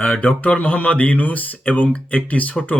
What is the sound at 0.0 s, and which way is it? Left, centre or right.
Speech, left.